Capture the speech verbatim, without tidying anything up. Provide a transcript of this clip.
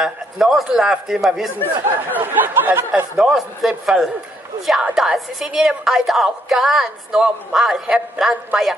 Die Nase läuft immer, wissen Sie. Als, als Nasenzäpferl. Ja, das ist in Ihrem Alter auch ganz normal, Herr Brandmeier.